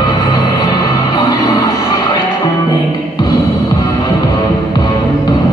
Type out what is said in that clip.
Secret.